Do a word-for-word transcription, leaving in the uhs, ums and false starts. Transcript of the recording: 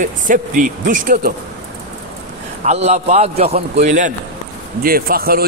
Safety, দুষ্ট তো। আল্লাহ পাক যখন কইলেন যে ফাখর।